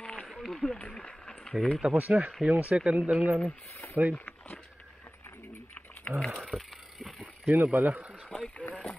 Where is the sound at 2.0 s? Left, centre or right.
Right.